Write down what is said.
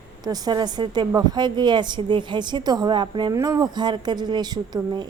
તો સરસ રીતે બફાઈ ગયા છે, દેખાય છે. તો હવે આપણે એમનો વઘાર કરી લઈશું. તો મેં